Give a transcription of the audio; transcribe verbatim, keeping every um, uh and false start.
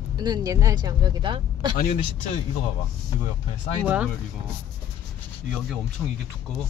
는 옛날 지향적이다. 아니 근데 시트 이거 봐봐. 이거 옆에 사이드 뭐야? 볼 이거 여기 엄청 이게 두꺼워.